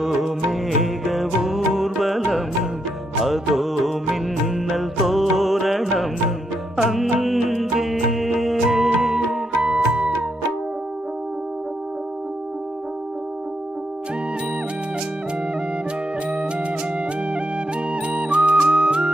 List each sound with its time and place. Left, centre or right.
0.0 s music: centre
3.2 s music: centre
6.9 s music: centre
9.6 s music: right
16.3 s music: right
17.9 s music: right